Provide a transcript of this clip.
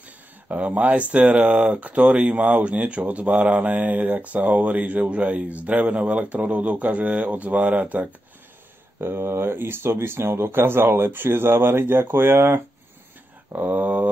Majster, ktorý má už niečo odzvárané, jak sa hovorí, že už aj s drevenou elektródou dokáže odzvárať, tak isto by s ňou dokázal lepšie zavariť ako ja.